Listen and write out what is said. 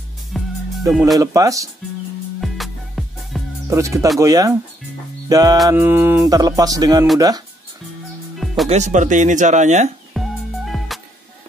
Udah mulai lepas. Terus kita goyang dan terlepas dengan mudah. Oke, seperti ini caranya.